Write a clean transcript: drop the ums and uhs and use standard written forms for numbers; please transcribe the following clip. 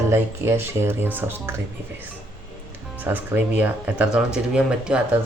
Like ചെയ്യുക, share ചെയ്യുക, subscribe ചെയ്യുക ഗൈസ്. സബ്സ്ക്രൈബ് ചെയ്യുക. എത്രത്തോളം ചെയ്യാൻ പറ്റുമോ അത്ര.